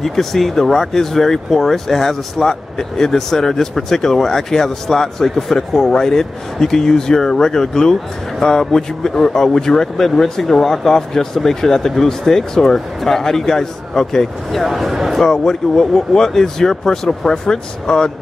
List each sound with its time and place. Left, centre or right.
0.0 s speech: centre
15.2 s speech: centre